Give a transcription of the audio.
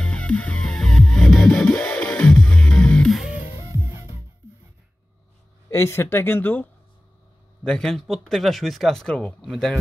এই সেটটা কিন্তু দেখেন প্রত্যেকটা সুইচ কাজ করবো, আমি দেখার।